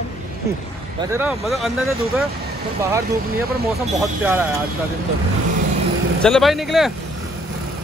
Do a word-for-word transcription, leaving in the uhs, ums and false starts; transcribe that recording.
वैसे ना मतलब अंदर से धूप है पर बाहर धूप नहीं है, पर मौसम बहुत प्यारा है आज का दिन तो। चले भाई निकले।